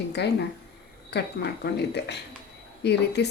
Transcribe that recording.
ಮೆಣಸಿನ್ಕಾಯಿನ ಕಟ್ ಮಾಡ್ಕೊಂಡಿದ್ದೆ ಈ ರೀತಿ.